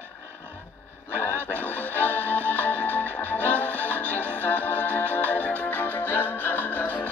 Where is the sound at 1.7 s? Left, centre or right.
Left.